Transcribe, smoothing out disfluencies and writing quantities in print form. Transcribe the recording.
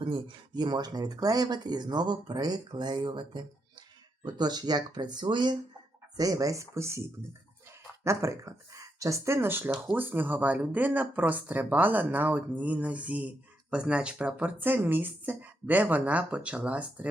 Її можна відклеювати і знову приклеювати. Отож, як працює цей весь посібник. Наприклад, частину шляху снігова людина прострибала на одній нозі. Познач прапорцем місце, де вона почала стрибати.